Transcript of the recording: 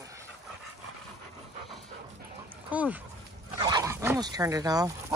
Ooh, almost turned it off.